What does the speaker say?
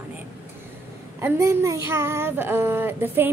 On it. And then I have the